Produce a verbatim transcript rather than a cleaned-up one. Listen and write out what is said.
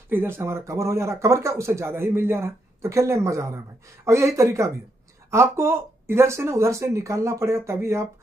तो इधर से हमारा कवर हो जा रहा है, कवर क्या उससे ज़्यादा ही मिल जा रहा है, तो खेलने में मजा आ रहा है भाई। और यही तरीका भी है, आपको इधर से ना उधर से निकालना पड़ेगा तभी आप।